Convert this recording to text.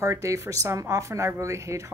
Hard day for some. Often I really hate